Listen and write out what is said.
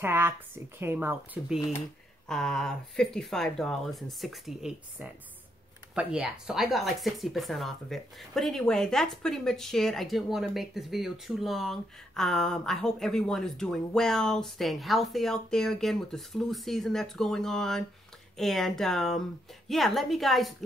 Tax, it came out to be $55.68. But yeah, so I got like 60% off of it. But anyway, that's pretty much it. I didn't want to make this video too long. I hope everyone is doing well, staying healthy out there again with this flu season that's going on. And yeah, let me guys.